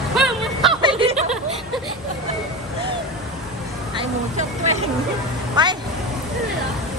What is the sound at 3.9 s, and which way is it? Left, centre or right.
Vehicle, centre.